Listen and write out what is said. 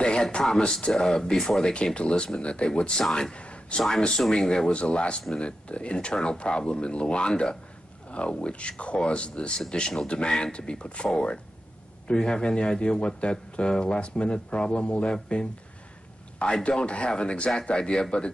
They had promised before they came to Lisbon that they would sign. So I'm assuming there was a last-minute internal problem in Luanda, which caused this additional demand to be put forward. Do you have any idea what that last-minute problem will have been? I don't have an exact idea, but it